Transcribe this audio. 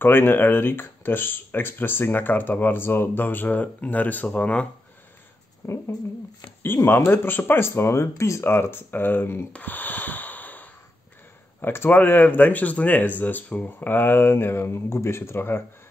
Kolejny Elric, też ekspresyjna karta, bardzo dobrze narysowana. I mamy, proszę Państwa, mamy Peace Art. Aktualnie wydaje mi się, że to nie jest zespół, ale nie wiem, gubię się trochę.